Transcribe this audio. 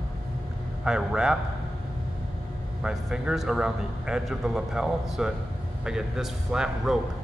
I wrap my fingers around the edge of the lapel so that I get this flat rope.